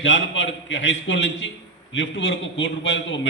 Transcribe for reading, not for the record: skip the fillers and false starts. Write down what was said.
Janapadu high school నుంచి lift వరకు ₹1 కోటి రూపాయలతో.